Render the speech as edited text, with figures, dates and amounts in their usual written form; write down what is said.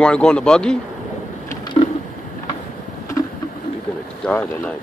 Want to go in the buggy? You're going to die tonight.